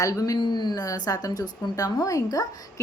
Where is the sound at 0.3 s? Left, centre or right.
Left.